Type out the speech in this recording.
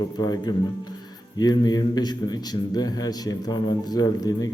Toprağa gömün. 20-25 gün içinde her şeyin tamamen düzeldiğini.